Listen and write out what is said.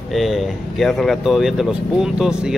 Que ya salga todo bien de los puntos. Y